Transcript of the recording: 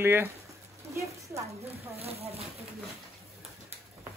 लिए? गिफ्ट्स लाई हूँ थोड़ा बहनों के लिए।